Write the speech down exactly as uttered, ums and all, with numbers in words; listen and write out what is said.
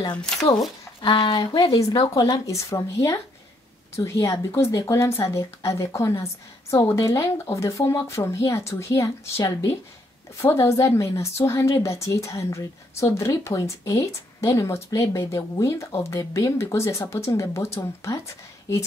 So uh, where there is no column is from here to here, because the columns are the, are the corners. So the length of the formwork from here to here shall be four thousand minus two hundred, that's eight hundred. So three point eight, then we multiply by the width of the beam because you're supporting the bottom part. It